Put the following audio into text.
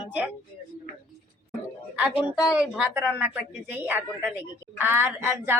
আগুনটা এই ভাত রান্না করতে যাই আগুনটা লেগে গেছে। আর আর।